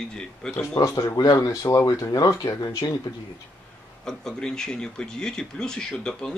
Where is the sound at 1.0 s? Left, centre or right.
Left.